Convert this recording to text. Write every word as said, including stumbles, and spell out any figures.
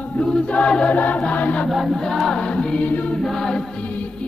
Luzolo lwa bana ba Nzambi lunasiki.